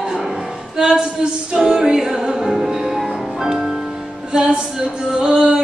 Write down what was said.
That's the story of, that's the glory.